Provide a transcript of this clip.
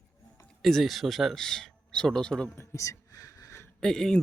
এই যে শসা ছোট ছোট এই।